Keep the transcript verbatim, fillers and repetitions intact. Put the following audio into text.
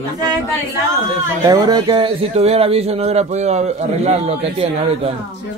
Seguro que si tuviera vicio no hubiera podido arreglar lo que tiene ahorita.